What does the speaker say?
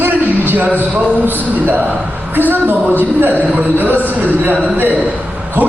유지할 수가 없습니다. 그래서 넘어집니다. 고린도가 쓰러지지 않는데.